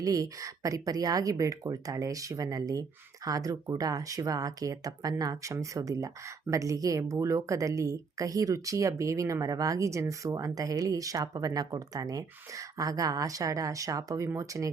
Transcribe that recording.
ಪರಿಪರಿಯಾಗಿ ಬೇಡ್ಕೊಳ್ತಾಳೆ ಶಿವನಲ್ಲಿ. ಆದರೂ ಕೂಡ ಶಿವ ಆಕೆಯ ತಪ್ಪನ್ನು ಕ್ಷಮಿಸೋದಿಲ್ಲ. ಬದಲಿಗೆ ಭೂಲೋಕದಲ್ಲಿ ಕಹಿ ರುಚಿಯ ಬೇವಿನ ಮರವಾಗಿ ಜನಿಸು ಅಂತ ಹೇಳಿ ಶಾಪವನ್ನು ಕೊಡ್ತಾನೆ. ಆಗ ಆಷಾಢ ಶಾಪ ವಿಮೋಚನೆ.